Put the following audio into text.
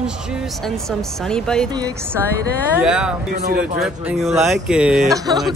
Juice and some Sunny Bites. Are you excited? Yeah. You see the drip and you like it.